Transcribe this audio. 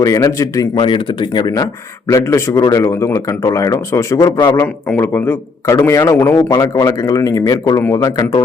ஒரு energy drink மாதிரி எடுத்துட்டு இருக்கீங்க அப்படின்னா பிளட்ல சுகரோட அளவு வந்து உங்களுக்கு கண்ட்ரோல் ஆகிடும். So sugar problem உங்களுக்கு வந்து கடுமையான உணவு பழக்க வழக்கங்களை நீங்கள் மேற்கொள்ளும் போது தான் கண்ட்ரோல்.